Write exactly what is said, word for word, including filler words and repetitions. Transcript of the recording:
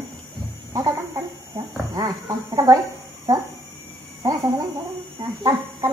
Cầm cầm cầm cầm xuống. À, cầm cầm gối xuống. Xuống xuống xuống xuống. À, cầm cầm.